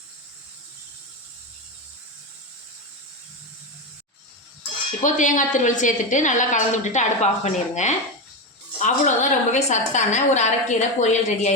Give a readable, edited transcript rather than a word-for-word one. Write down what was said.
இப்போது தேங்காய் திருவல் சேர்த்துட்டு நல்லா கலந்து விட்டுட்டு அடுப்பு ஆஃப் பண்ணிடுங்க. அவ்வளோதான், ரொம்பவே சத்தான ஒரு அரைக்கீரை பொரியல் ரெடி.